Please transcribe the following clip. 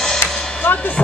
Laat de.